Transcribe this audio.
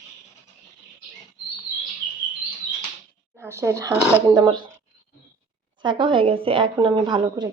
হাঁসটা কিন্তু আমার সেকা হয়ে গেছে। এখন আমি ভালো করে।